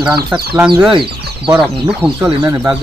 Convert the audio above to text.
Rangchak tlangwi borok nukhung cholinani bagwi.